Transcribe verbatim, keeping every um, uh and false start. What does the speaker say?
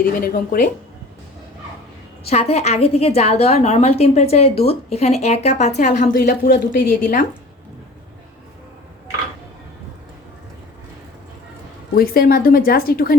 দিবেন এরকম করে। সাথে আগে থেকে জাল দেওয়া নর্মাল টেম্পারেচারের দুধ, এখানে এক কাপ আছে আলহামদুলিল্লাহ, পুরো দুটোই দিয়ে দিলাম। উইক্সের মাধ্যমে জাস্ট একটুখানি।